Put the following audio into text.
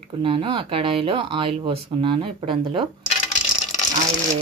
పెట్టుకున్నాను. ఆ కడాయిలో ఆయిల్ పోసుకున్నాను. ఇప్పుడు అందులో ఆయిల్.